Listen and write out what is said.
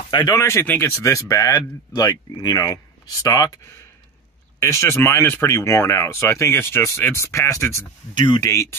I don't actually think it's this bad, like, you know, stock. It's just mine is pretty worn out. So I think it's past its due date.